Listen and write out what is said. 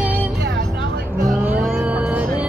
What